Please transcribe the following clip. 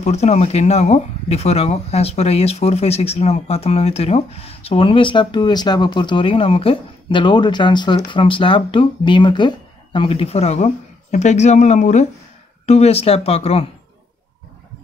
பொறுத்து நமக்கு என்ன ஆகும், டிஃபர் ஆகும். As per IS 456 நம்ம பார்த்தோம்னாவே தெரியும். So one way slab, two way ஸ்லாப்பை பொறுத்த வரைக்கும் நமக்கு இந்த load transfer from slab to பீமுக்கு நமக்கு டிஃபர் ஆகும். இப்போ எக்ஸாம்பிள் நம்ம ஒரு two way slab பார்க்குறோம்.